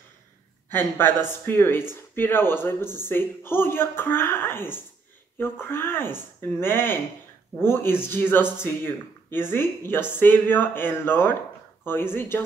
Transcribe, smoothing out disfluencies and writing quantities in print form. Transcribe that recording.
And by the Spirit, Peter was able to say, "Oh, you're Christ. You're Christ. Man, who is Jesus to you? Is he your Savior and Lord? Or is he just